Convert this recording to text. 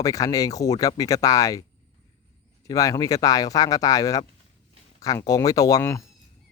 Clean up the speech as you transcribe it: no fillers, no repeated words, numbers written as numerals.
ไปคั้นเองขูดครับมีกระต่าย ที่บ้านเขามีกระต่ายเขาสร้างกระต่ายไว้ครับ ขังกรงไว้ตวง